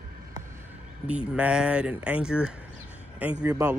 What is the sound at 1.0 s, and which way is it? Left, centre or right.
Speech, centre.